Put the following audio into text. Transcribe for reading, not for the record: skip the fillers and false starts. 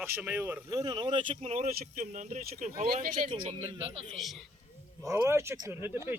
Akşam ev var. Ne oraya, oraya çıkma, oraya çık diyorum lan. Nereye çıkıyorum? Havaya mı çekiyorum ben lan? Havaya çekiyorsun. HDP.